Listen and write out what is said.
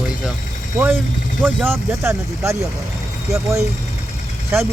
કોઈ કોઈ જવાબ દેતા નથી કાર્યકરો કે કોઈ સાહેબ.